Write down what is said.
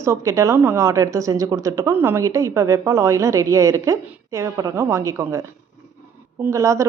Soap கேட்டாலும் நாங்கள் order எடுத்து செஞ்சு கொடுத்துட்ருக்கோம். நம்மக்கிட்ட இப்போ வெப்பால் ஆயிலும் ரெடியாக இருக்குது. தேவைப்படுறவங்க வாங்கிக்கோங்க. உங்கள் ஆதரவு.